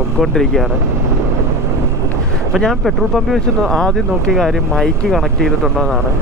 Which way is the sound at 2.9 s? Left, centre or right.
Centre.